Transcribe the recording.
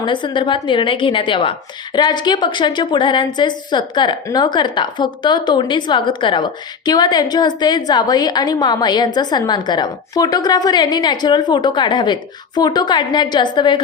लावण्यासंदर्भात निर्णय घेण्यात यावा. राजकीय पक्षांच्या पुढाऱ्यांचे सत्कार न करता फक्त तोंडी स्वागत करावं किंवा त्यांच्या हस्ते जावई आणि मामा यांचा सन्मान करावा. फोटोग्राफर यांनी नॅचरल फोटो काढावेत. फोटो काढण्यात जास्त वेळ.